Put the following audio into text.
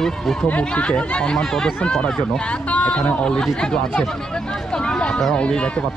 বুদ্ধ মূর্তিকে সম্মান প্রদর্শন করার জন্য এখানে অলরেডি কিন্তু আছে, আপনারা অলরেডি দেখতে পাচ্ছেন।